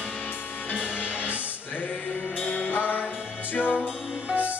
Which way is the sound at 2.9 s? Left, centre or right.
Left.